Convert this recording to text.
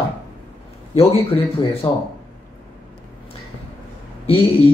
여기 그래프에서 이